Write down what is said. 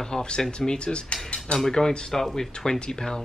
Centimeters, and we're going to start with £20.